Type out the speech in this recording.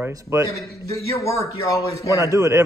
But Yeah, but your work, you're always when I do it